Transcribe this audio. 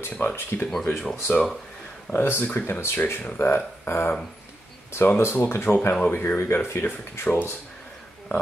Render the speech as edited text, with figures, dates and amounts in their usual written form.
Too much, keep it more visual. So this is a quick demonstration of that. So on this little control panel over here, we've got a few different controls.